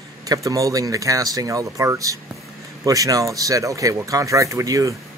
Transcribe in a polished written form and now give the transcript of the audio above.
Kept the molding, the casting, all the parts. Bushnell said, okay, we'll contract with you.